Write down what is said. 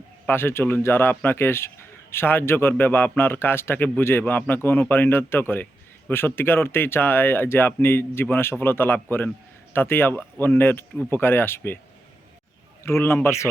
পাশে চলুন যারা আপনাকে সাহায্য করবে বা আপনার কাজটাকে বুঝে বা আপনাকে অনুপ্রাণিত করে এবং সত্যিকার অর্থেই চায় যে আপনি জীবনে সফলতা লাভ করেন, তাতেই অন্যের উপকারে আসবে। Rule number 6।